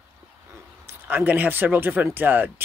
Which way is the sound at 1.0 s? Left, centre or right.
Right.